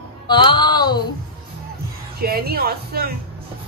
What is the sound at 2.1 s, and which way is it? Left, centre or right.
Speech, right.